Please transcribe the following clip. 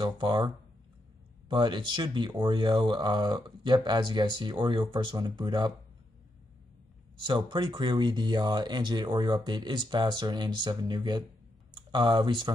So far. But it should be Oreo. Yep, as you guys see, Oreo first one to boot up. So pretty clearly the Android Oreo update is faster than Android 7 Nougat, at least from